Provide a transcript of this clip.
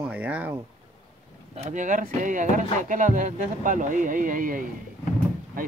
Allá. Así, agárrese ahí, agárrese aquel de ese palo, ahí, ahí, ahí, ahí. Ahí.